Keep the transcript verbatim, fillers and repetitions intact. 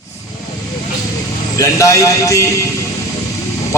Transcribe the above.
രണ്ടായിരത്തി.